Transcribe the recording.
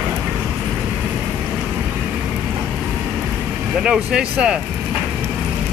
Zdendo, usměj se.